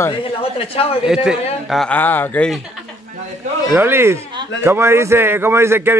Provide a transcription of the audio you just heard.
La otra chava que Ok. Lolis, ¿cómo dice Kevin?